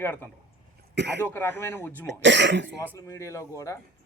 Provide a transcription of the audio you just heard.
పరిగెడుతుండ్రు. అది ఒక రకమైన ఉద్యమం. సోషల్ మీడియాలో కూడా.